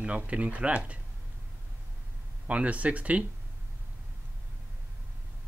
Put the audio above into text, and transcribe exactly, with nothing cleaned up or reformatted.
Not getting correct. one hundred sixty.